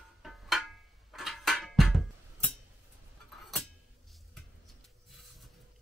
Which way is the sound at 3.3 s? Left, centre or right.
Centre.